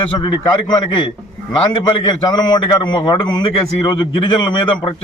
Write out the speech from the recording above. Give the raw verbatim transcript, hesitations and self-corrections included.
చేసినటువంటి కార్యక్రమానికి నాంది పలికి చంద్రమోహన్ రెడ్డి గారు ఒక అడుగు ముందుకేసి ఈ రోజు గిరిజనుల మీద.